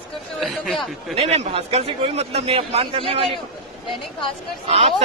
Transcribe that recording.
भास्कर से हुए तो क्या? नहीं मैम, भास्कर से कोई मतलब नहीं, अपमान करने वाली। दैनिक भास्कर से। आप।